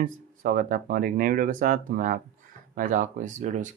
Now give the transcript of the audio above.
स्वागत है आपका हमारे एक नई वीडियो के साथ। मैं आपको इस वीडियो।